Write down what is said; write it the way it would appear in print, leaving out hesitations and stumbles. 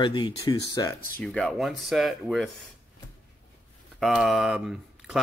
Are the two sets. You've got one set with Cloud.